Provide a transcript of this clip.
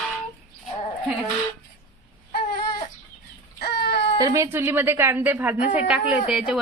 तर मी चुलीमध्ये कांदे भाजण्यासाठी टाकले होते, याच्या.